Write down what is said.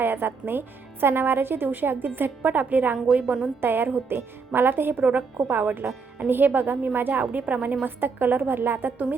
वाया जात नाही. सणावाराच्या दिवशी अगदी झटपट आपली रांगोळी बनवून तयार होते. मला तर हे प्रोडक्ट खूप आवडलं. आणि हे बघा, मी माझ्या आवडीप्रमाणे मस्त कलर भरला. आता तुम्ही.